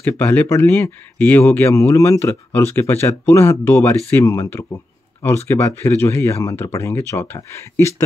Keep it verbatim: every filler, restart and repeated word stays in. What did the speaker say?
के पहले पढ़ लिए, ये हो गया मूल मंत्र, और उसके पश्चात पुनः दो बार सेम मंत्र को, और उसके बाद फिर जो है यह मंत्र पढ़ेंगे चौथा। इस।